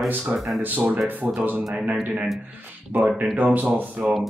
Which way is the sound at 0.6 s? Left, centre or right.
Right.